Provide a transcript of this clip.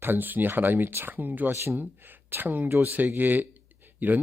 단순히 하나님이 창조하신 창조 세계의 이런